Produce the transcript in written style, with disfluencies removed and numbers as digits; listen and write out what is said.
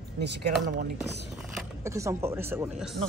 Ni siquiera andan bonitos. Es que son pobres según ellos. No.